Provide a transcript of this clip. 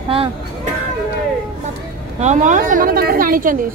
ହଁ, ମ ସେମାନେ ତାଙ୍କର ଜାଣିଛନ୍ତି।